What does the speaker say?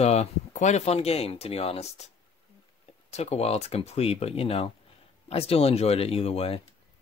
Quite a fun game, to be honest. It took a while to complete, but you know, I still enjoyed it either way.